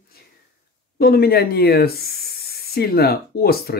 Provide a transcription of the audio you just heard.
Но он у меня не сильно острый.